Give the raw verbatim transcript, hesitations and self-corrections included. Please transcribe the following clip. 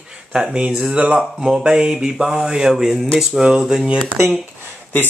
That means there's a lot more baby bio in this world than you think. This